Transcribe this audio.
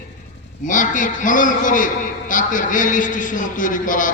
মাটি খনন করে তাতে রেল স্টেশন তৈরি করা।